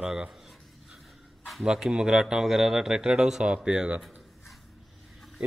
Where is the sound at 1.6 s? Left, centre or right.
Centre.